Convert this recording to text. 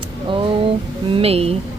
Oh me.